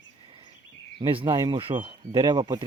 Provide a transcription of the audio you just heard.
Ми знаємо, що дерева потрібно.